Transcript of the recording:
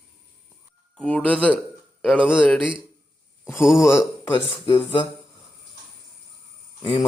കൂടുതൽ ഇളവ് തേടി ഭൂപരിഷ്കൃത നിയമം.